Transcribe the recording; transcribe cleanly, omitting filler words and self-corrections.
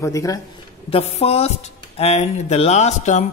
दिख रहा है, the first and the last term.